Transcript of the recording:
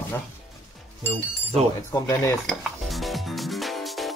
Ne? Jo. So, jetzt kommt der nächste.